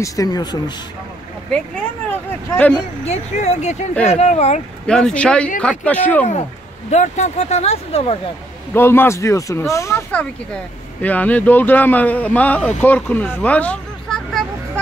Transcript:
İstemiyorsunuz? Bekleyemiyoruz. Çay geçiyor, geçen çaylar var. Nasıl? Yani çay 120 kilo kartlaşıyor mu? 4 ton kota nasıl dolacak? Dolmaz diyorsunuz. Dolmaz tabii ki de. Yani dolduramama korkunuz var. Doldursak da bu.